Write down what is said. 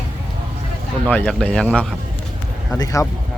ตัวน้อยอยากได้หยังเนาะครับ สวัสดีครับ